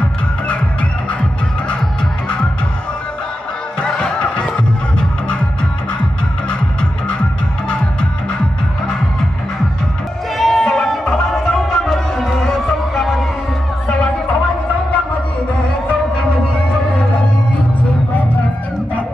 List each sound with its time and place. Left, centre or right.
3.8 s music: centre
10.3 s music: centre